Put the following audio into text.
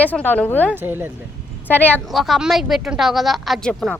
చేసుంటావు నువ్వు? చేయలేదు. సరే, ఒక అమ్మాయికి పెట్టుంటావు కదా, అది చెప్పు నాకు.